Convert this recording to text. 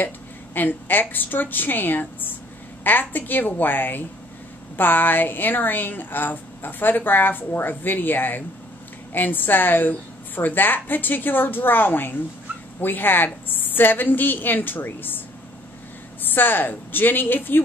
An extra chance at the giveaway by entering a photograph or a video. And so for that particular drawing, we had 70 entries. So, Jenny, if you